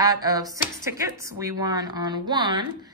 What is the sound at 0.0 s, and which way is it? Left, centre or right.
A woman's voice, centre.